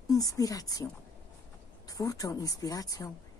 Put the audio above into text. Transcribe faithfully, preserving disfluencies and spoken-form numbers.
Inspiracją, twórczą inspiracją.